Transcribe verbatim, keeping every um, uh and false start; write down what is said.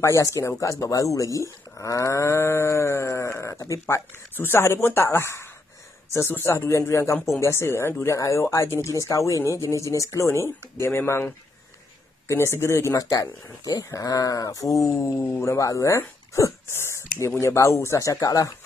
Payah sikit nak buka sebab baru lagi. Ha, tapi susah dia pun taklah sesusah durian-durian kampung biasa. Ha. Durian I O I jenis-jenis kahwin ni, jenis-jenis klon ni, dia memang kena segera dimakan. Okey. Ha, fuh, nampak tu eh. Dia punya bau susah cakap lah.